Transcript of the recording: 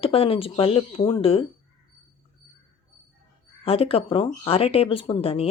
10-15 பல்லு பூண்டு, அதுக்கப்புறம் அரை டேபிள் ஸ்பூன் தனியா.